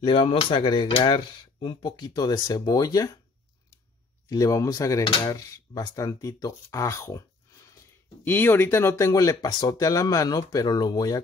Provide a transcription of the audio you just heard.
Le vamos a agregar un poquito de cebolla. Y le vamos a agregar bastantito ajo. Y ahorita no tengo el epazote a la mano, pero lo voy a